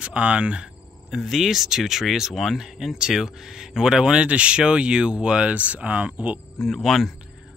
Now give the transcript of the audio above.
On these two trees, 1 and 2. And what I wanted to show you was, well, one,